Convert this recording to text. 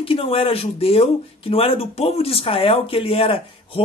Que não era judeu, que não era do povo de Israel, que ele era